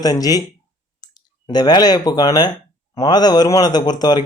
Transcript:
5. இந்த வேலைவாய்ப்புக்கான மாத வருமானத்தை பொறுத்த வரைக்கும்.